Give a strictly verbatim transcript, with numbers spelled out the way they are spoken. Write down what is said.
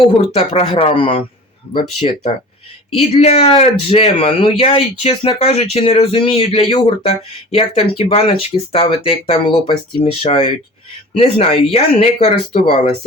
Йогурта програма, вообще-то. І для джема. Ну, я, чесно кажучи, не розумію для йогурта, як там ті баночки ставити, як там лопасті мішають. Не знаю, я не користувалася.